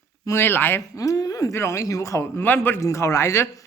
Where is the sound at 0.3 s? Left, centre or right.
Left.